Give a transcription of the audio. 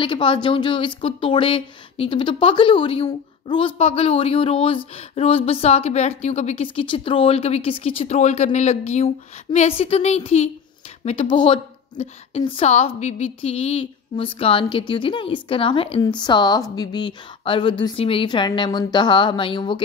के पास जाऊँ जो इसको तोड़े, नहीं तो मैं तो पागल हो रही हूँ, रोज़ पागल हो रही हूँ, रोज़ रोज़ बसा के बैठती हूँ, कभी किसकी छित्रोल कभी किसकी छित्रोल करने लग गई हूँ। मैं ऐसी तो नहीं थी, मैं तो बहुत इंसाफ बीबी थी। मुस्कान कहती होती ना, इसका नाम है इंसाफ बीबी। और वो दूसरी मेरी फ्रेंड है मुंतहा हुमायूं, वो।